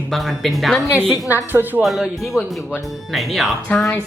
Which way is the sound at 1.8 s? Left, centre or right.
Centre.